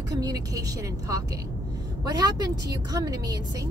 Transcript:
Communication and talking? What happened to you coming to me and saying,